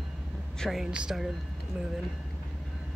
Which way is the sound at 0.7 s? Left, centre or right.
Centre.